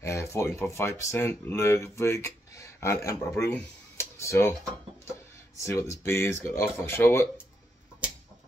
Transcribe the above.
14.5%, Lervig and Emperor Brewing. So, see what this beer's got to offer, shall we?